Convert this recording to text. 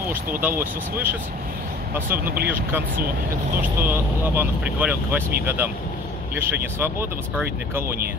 Что удалось услышать, особенно ближе к концу, это то, что Лобанов приговорен к 8 годам лишения свободы в исправительной колонии.